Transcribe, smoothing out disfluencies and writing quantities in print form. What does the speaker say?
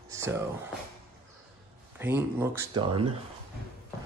So paint looks done.